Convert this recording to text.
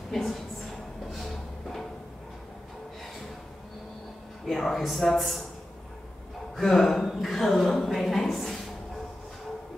Yes, please. Yeah, okay, so that's G. G, very nice.